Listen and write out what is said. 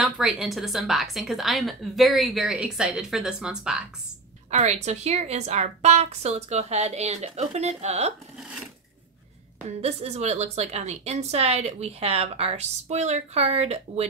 Jump right into this unboxing because I'm very, very excited for this month's box. All right, so here is our box. So let's go ahead and open it up. And this is what it looks like on the inside. We have our spoiler card, which